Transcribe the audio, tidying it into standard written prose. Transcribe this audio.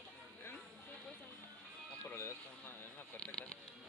No, pero le das como una, en una cuarta clase.